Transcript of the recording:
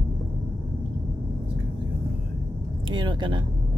Let's go the other way. You're not gonna.